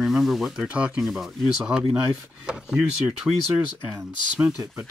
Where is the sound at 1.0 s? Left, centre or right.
Centre.